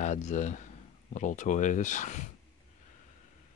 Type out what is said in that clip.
Little toys.